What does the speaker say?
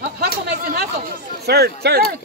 Hustle, Mason, hustle. Third, third.